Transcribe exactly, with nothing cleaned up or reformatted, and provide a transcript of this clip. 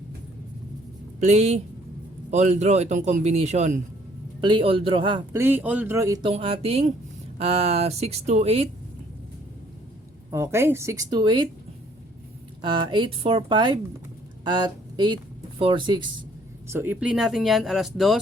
Play all draw itong combination. Play all draw ha. Play all draw itong ating uh, six two eight. Okay, six two eight, uh, eight four five at eight four six. So i-play natin yan alas dos.